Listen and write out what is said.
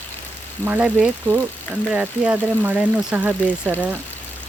ಮಳೆ ಬೇಕು ಅಂದರೆ ಅತಿಯಾದರೆ ಮಳೆಯೂ ಸಹ ಬೇಸರ.